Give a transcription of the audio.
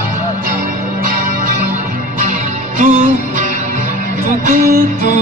तू तू तू.